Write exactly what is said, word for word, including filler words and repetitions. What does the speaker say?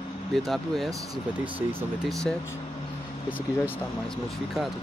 B W S cinquenta e seis noventa e sete. Esse aqui já está mais modificado.